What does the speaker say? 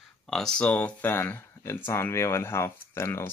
are so thin. It's unreal at how thin those